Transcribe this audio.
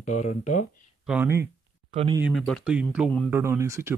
ఉంటారంట. కానీ ఈమె భర్త ఇంట్లో ఉండడు అనేసి.